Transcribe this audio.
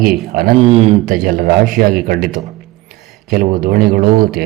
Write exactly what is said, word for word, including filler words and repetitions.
ಅನಂತ ಜಲರಾಶಿಯಾಗಿ ಕಂಡಿತು. ಕೆಲವು ದೋಣಿಗಳು.